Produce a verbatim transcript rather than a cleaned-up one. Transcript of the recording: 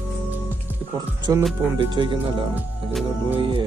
കുറച്ചൊന്ന് പൊന്തിച്ച് വയ്ക്കുന്നത് നല്ലതാണ്. അത്.